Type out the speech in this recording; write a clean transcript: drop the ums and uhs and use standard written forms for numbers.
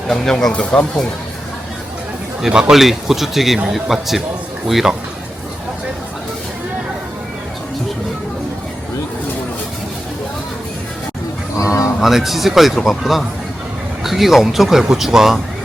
양념강정 깐풍. 예, 막걸리 고추튀김 맛집 오이락. 잠시만요. 아, 안에 치즈까지 들어갔구나. 크기가 엄청 커요, 고추가.